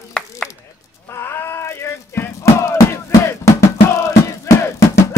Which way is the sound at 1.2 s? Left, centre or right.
Left.